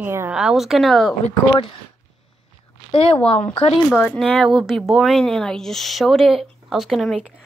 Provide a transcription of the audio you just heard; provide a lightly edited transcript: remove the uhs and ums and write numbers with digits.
Yeah, I was gonna record it while I'm cutting, but now it would be boring, and I just showed it. I was gonna make.